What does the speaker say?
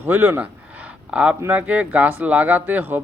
হইল না, আপনাকে গাছ লাগাতে হবে।